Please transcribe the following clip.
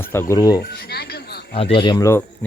గురువు ఆధ్వర్యంలో.